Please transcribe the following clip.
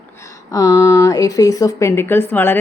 A face of pentacles വളരെ.